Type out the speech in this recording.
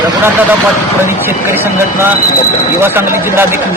रघुनाथदादा पाटील प्रणित शेतकरी संघटना युवा सांगली जिल्हा अध्यक्ष.